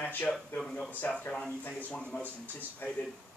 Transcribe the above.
Matchup building up with South Carolina, you think it's one of the most anticipated